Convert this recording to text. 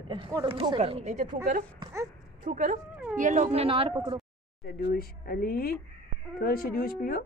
थू करो, नीचे थू करो, थू करो। ये लो, अपने नार पकड़ो। जूस अली, थोड़ी सी जूस पियो।